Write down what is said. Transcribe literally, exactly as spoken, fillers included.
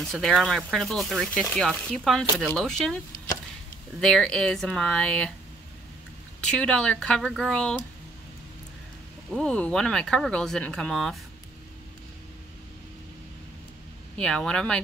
So there are my printable three fifty off coupons for the lotion. There is my two dollar CoverGirl. Ooh, one of my CoverGirls didn't come off. Yeah, one of my